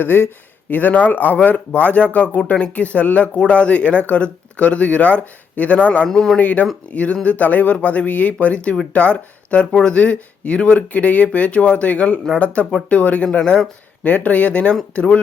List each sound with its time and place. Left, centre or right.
0.0 s speech: left
6.1 s speech: centre
6.4 s speech: left
14.0 s speech: left